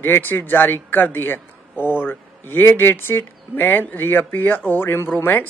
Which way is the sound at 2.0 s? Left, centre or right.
Left.